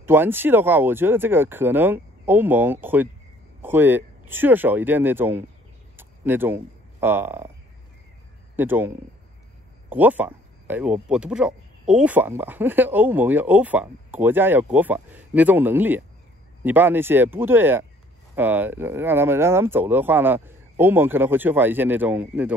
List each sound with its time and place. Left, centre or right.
0.0 s speech: centre
5.9 s a sound: centre
8.5 s speech: centre